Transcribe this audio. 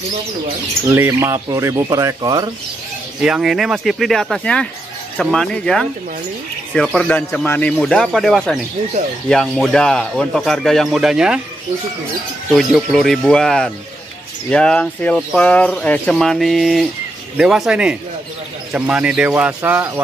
50-an. 50.000 per ekor. Yang ini Mas Kipli di atasnya cemani jang silver dan cemani muda apa dewasa nih? Muda. Yang muda. Untuk harga yang mudanya 70 ribuan. Yang silver cemani dewasa ini. Cemani dewasa.